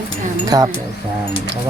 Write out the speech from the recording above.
ครับ สร้างเพราะ